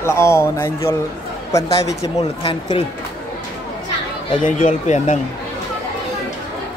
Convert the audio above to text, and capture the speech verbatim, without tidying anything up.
ល្អណែយល់ប៉ុន្តែវាជាមូលដ្ឋានគ្រឹះតែយើងយល់ពីអាហ្នឹង។